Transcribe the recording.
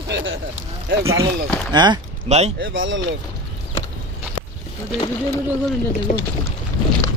ভালো লোক। হ্যাঁ ভাই, ভালো লোক। ভিডিও করুন।